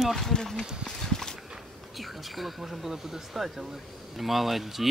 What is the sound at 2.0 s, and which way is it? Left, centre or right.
Speech, centre.